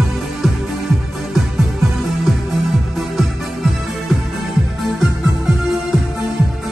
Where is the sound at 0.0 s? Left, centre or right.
Centre.